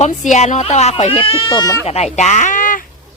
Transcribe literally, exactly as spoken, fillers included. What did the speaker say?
ความเสียเนาะแต่ว่าข่อยเฮ็ดที่ต้นมันก็ได้จ้า